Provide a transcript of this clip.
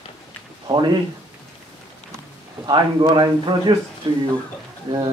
Honey, I'm gonna introduce to you.